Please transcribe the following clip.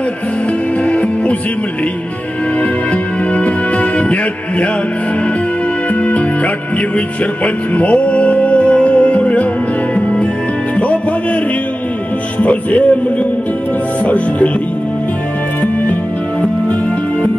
У земли не отнять, как не вычерпать моря. Кто поверил, что землю сожгли?